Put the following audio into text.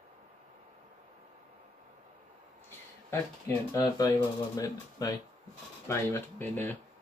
Äkkiä tää päivät menee.